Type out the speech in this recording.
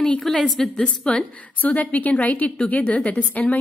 Equalize with this one so that we can write it together, that is n.